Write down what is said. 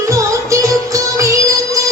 ഓർത്തെടുക്കാം.